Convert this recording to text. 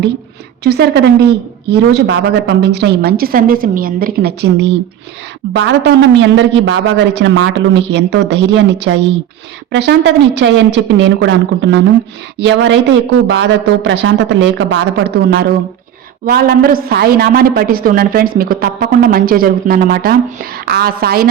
చూశారు కదండి, ఈరోజు బాబాగారు పంపించిన ఈ మంచి సందేశం మీ అందరికీ నచ్చింది. బాధతో ఉన్న మీ అందరికీ బాబాగారు ఇచ్చిన మాటలు మీకు ఎంతో ధైర్యాన్ని ఇచ్చాయి, ప్రశాంతతను ఇచ్చాయి అని చెప్పి నేను కూడా అనుకుంటున్నాను. ఎవరైతే ఎక్కువ బాధతో ప్రశాంతత లేక బాధపడుతూ ఉన్నారో వాళ్ళందరూ సాయి నామాన్ని పఠిస్తూ ఉండండి ఫ్రెండ్స్, మీకు తప్పకుండా మంచి జరుగుతుందన్నమాట. ఆ సాయి.